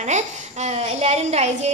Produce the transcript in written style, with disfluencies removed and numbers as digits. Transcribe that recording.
എല്ലാവരും ട്രൈ ചെയ്ത്.